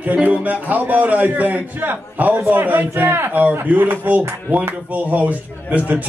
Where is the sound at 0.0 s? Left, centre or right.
Right.